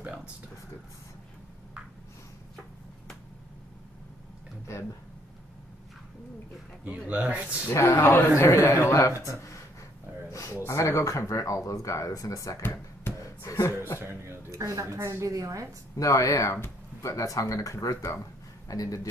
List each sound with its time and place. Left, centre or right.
6.8 s speech: centre
7.6 s speech: left
10.3 s a sound: left
10.7 s speech: left
13.9 s speech: right
16.0 s speech: left